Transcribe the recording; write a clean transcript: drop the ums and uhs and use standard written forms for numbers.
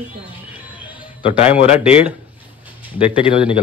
तो टाइम हो रहा है 1:30, देखते कितने बजे निकल।